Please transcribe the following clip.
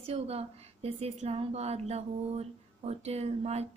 होगा, जैसे Islamabad, Lahore, hotel, market.